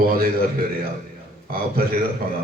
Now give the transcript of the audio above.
Va'da bergan. Apasiga.